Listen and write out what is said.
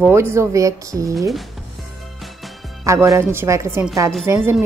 Vou dissolver aqui. Agora a gente vai acrescentar 200 ml.